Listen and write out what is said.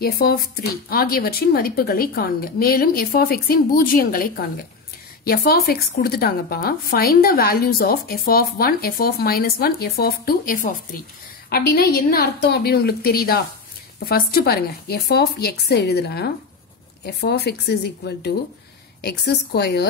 F of 3 ஆகியவற்றின் மதிப்புகளை காண்க. மேலும் f of x இன் பூஜ்ஜியங்களை காண்க. F of x கொடுத்துட்டாங்கப்பா. Find the values of f of 1, f of minus 1, f of 2, f of 3. அப்படின்னா என்ன அர்த்தம் அப்படின்னு உங்களுக்கு தெரியுதா? இப்போ ஃபர்ஸ்ட் பாருங்க, f of x எழுதலாம். F of x is equal to x square.